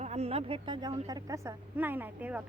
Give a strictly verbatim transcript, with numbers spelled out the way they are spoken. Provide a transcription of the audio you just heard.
आणि न भेटता जाऊन तर कसं? नाही नाही, ते.